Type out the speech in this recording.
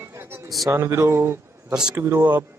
کسان ویرو، درشک ویرو، آپ۔